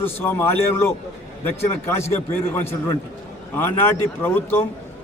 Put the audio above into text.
స్వామి ఆలయంలో దక్షిణ కాశీగా పేరుగాంచినటువంటి ఆనాటి ప్రభుత్వం.